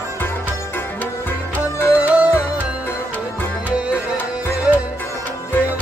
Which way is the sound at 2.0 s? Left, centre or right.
Centre.